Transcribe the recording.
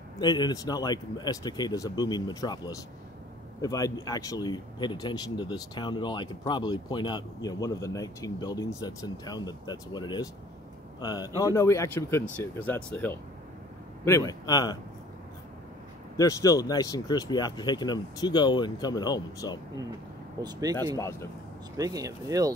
And it's not like Estacada is a booming metropolis. If I actually paid attention to this town at all, I could probably point out, you know, one of the 19 buildings that's in town that's what it is. Oh, no, we couldn't see it because that's the hill. But anyway, they're still nice and crispy after taking them to go and coming home. So, well, that's positive. Speaking of hills,